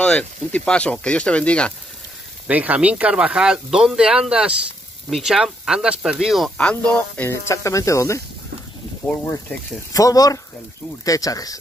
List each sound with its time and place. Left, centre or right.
0.0 s speech: centre
2.4 s speech: centre
6.6 s speech: centre
7.2 s speech: left
9.9 s speech: left